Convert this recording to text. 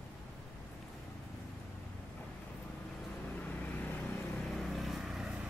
(no speech)